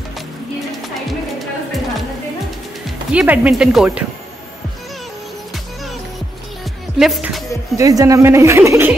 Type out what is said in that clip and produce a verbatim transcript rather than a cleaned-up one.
ये साइड में कचरा, उस पर ध्यान मत देना। ये badminton court, lift जो इस जन्म में नहीं बनेगी।